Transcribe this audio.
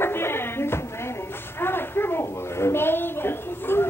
Here's some mayonnaise. Mayonnaise.